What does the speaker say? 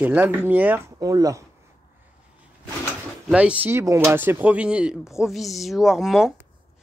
Et la lumière, on l'a. Là ici, bon bah c'est provisoirement.